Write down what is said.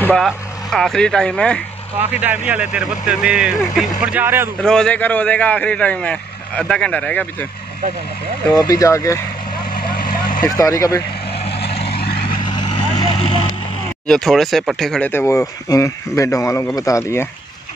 आखिरी टाइम है। आखिरी टाइम नहीं हाले तेरे बत्ते ते ऊपर जा रहा तू। रोजे का आखिरी टाइम है, आधा घंटा रह गया पीछे। तो अभी जाके इफ्तारी का भी जो थोड़े से पट्ठे खड़े थे वो इन भेड़ों वालों को बता दिए।